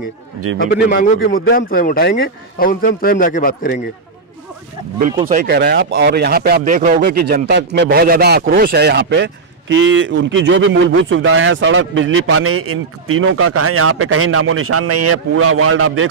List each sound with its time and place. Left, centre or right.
0.8 s a man's voice: left
5.3 s speech: right